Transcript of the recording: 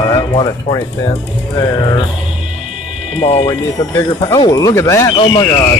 That one is 20 cents there. Come on, we need some bigger. Oh, look at that. Oh my gosh.